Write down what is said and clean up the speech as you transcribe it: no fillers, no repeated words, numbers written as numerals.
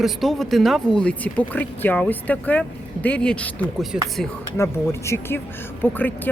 Використовувати на вулиці. Покриття ось таке, 9 штук ось оцих наборчиків покриття.